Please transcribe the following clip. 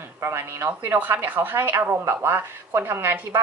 ประมาณนี้เนาะ Queen of Cup เนี่ยเขาให้อารมณ์แบบว่าคนทำงานที่บ้าน